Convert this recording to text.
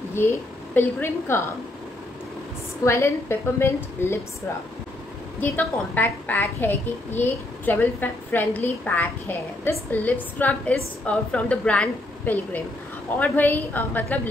ये पिलग्रिम का स्क्वेलन peppermint lip scrub, ये इतना कॉम्पैक्ट पैक है कि ये travel friendly pack है। This lip scrub is from the brand Pilgrim. और भाई मतलब।